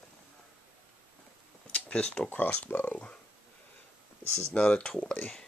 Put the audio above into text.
Pistol crossbow. This is not a toy.